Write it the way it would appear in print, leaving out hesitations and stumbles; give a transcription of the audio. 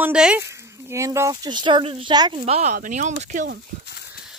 One day, Gandalf just started attacking Bob, and he almost killed him.